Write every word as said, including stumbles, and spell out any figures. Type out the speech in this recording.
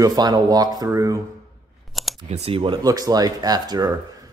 Do a final walkthrough. You can see what it looks like after.